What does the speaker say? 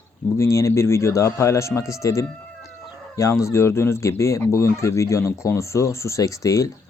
Bugün yeni bir video daha paylaşmak istedim. Yalnız gördüğünüz gibi bugünkü videonun konusu Sussex değil.